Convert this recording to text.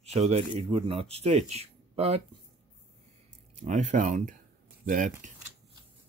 so that it would not stretch. But I found that